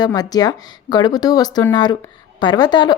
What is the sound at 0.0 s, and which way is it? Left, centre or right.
Speech, centre.